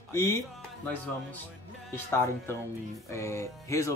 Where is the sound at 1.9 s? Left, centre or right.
Centre.